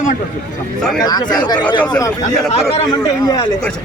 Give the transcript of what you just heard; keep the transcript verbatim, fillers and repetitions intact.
స్వామి, ఇవాళ ఒక్కరోజు అవసరం. ఇవాళ ఒక్కరోజు. సహకారం అంటే ఏం చేయాలి?